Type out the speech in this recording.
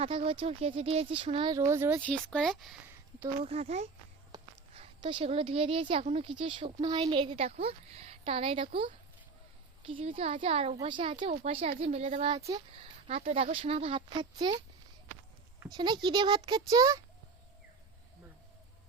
কাঁথা কাপড় কেচে দিয়েছি, সোনা রোজ রোজ হিস করে তো কাঁথায়, তো সেগুলো ধুয়ে দিয়েছি। এখনও কিছু শুকনো হয়নি। এই যে দেখো টানাই দেখো কিছু কিছু আছে, আর ওপাশে আছে, ওপাশে আছে, মেলে দেওয়া আছে। আর তো দেখো সোনা ভাত খাচ্ছে। সোনা কি দিয়ে ভাত খাচ্ছ?